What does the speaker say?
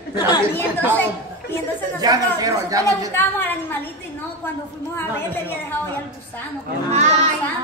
Y entonces nosotros le buscábamos al animalito y no, cuando fuimos a ver le había dejado ya el gusano. Gusano.